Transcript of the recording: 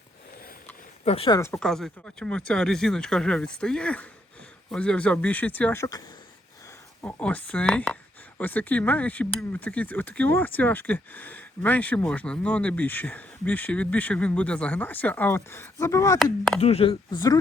Так, ще раз показую. Бачимо, ця резиночка вже відстає. Ось я взяв більший цвяшок. Ось цей. Ось такі менші, такі ось цвяшки. Менші можна, але не більші. Від більших він буде загинатися, а от забивати дуже зручно.